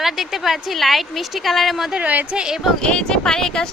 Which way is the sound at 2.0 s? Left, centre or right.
Right.